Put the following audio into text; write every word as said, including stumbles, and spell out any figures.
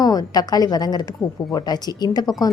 தக்காளி வதங்குறதுக்கு உப்பு போட்டாச்சு. இந்த பக்கம்.